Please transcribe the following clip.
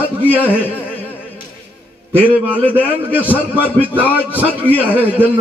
गया है, तेरे वालिदैन के सर पर भी ताज सज गया है। जन्नत।